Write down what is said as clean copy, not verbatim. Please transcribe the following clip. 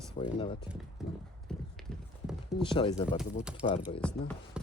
Swoje nawet. No. Nie szalej za bardzo, bo tu twardo jest, no.